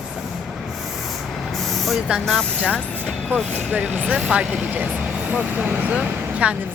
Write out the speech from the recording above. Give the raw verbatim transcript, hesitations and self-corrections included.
O yüzden ne yapacağız? Korktuklarımızı fark edeceğiz. Korktuğumuzu kendimize